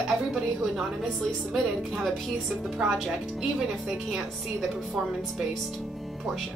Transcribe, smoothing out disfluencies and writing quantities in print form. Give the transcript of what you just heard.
Everybody who anonymously submitted can have a piece of the project, even if they can't see the performance-based portion.